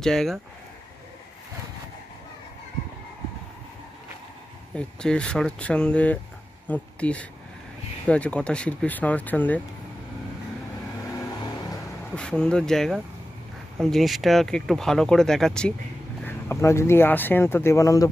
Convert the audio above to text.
জায়গা। হচ্ছে শরৎচন্দ্রের মূর্তি আছে, কথাশিল্পী শরৎচন্দ্রের। খুব সুন্দর জায়গা। আমি জিনিসটাকে একটু ভালো করে দেখাচ্ছি, আপনারা যদি আসেন তো দেবানন্দ।